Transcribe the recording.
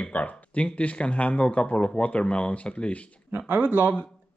Cart. Think this can handle a couple of watermelons at least. Now, I would love